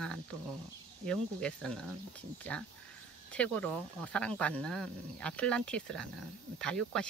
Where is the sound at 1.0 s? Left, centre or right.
Centre.